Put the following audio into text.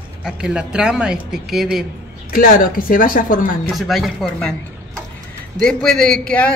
A que la trama quede. Claro, que se vaya formando. Que se vaya formando. Después de que